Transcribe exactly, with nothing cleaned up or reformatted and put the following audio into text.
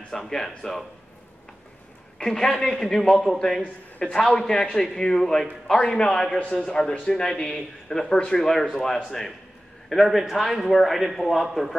Some can. So concatenate can do multiple things. It's how we can actually, if you, like, our email addresses are their student I D and the first three letters of the last name. And there have been times where I didn't pull out the correct